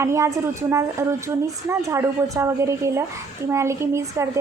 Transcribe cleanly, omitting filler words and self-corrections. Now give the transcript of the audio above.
आणि आज रुचूनीच ना झाडू पोछा वगैरे केलं. ती म्हणाली की मीच करते.